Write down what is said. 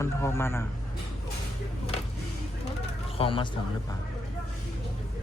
คนโทรมาน่ะ ของมาส่งหรือเปล่า?